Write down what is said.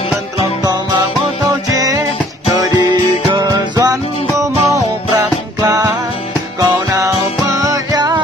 Lŏn tlŏk tŏ mă ƀu thâo jĕ, kơđi kơ Yuan ƀu hmâo prăk kla. Kâo nao pơ ia